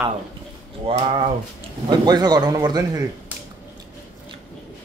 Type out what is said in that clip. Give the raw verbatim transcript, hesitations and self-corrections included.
Wow, अलिक पैसा घटाउनु पर्छ नि फेरि।